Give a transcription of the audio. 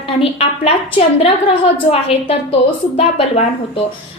आणि आपला चंद्रग्रह जो आहे तर तो सुद्धा बलवान होतो.